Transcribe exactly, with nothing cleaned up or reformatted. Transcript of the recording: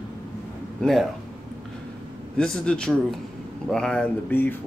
Now, this is the truth behind the beef.